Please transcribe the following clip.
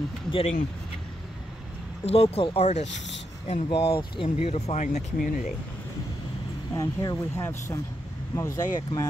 Getting local artists involved in beautifying the community. And here we have some mosaic.